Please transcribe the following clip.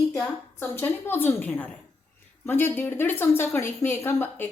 त्या चमच्याने मोजून घेणार आहे. म्हणजे 1.5-1.5 चमचा कणिक मी एका.